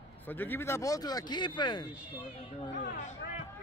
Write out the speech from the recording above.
So you give the ball to the keeper. Restart, and there it is.